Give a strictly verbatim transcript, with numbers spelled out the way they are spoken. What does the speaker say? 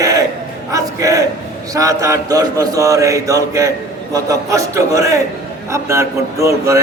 আজকে সাত আট দশ বছর এই দলকে কত কষ্ট করে আপনার কন্ট্রোল করে।